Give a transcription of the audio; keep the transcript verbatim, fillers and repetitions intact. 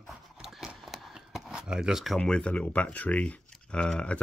Uh, it does come with a little battery uh, adapter.